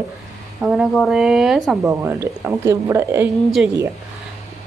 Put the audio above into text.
അങ്ങനെ കുറേ സംഭവങ്ങളുണ്ട്. നമുക്ക് ഇവിടെ എൻജോയ് ചെയ്യാം.